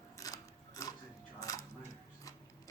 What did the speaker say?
He said he tried to lose.